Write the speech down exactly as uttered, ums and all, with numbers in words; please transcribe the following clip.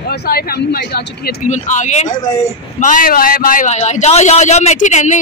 और सारी फैमिली हमारी जा चुकी है तकरीबन आगे। Bye bye bye bye bye bye, जाओ जाओ जाओ, मैं इतनी रहने।